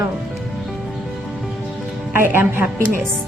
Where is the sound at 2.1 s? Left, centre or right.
Right.